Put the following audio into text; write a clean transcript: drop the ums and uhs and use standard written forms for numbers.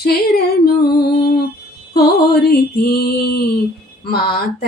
శరణు కోరితి మా.